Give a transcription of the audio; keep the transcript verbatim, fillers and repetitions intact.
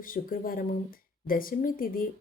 శుక్రవారము, దశమి తిథి.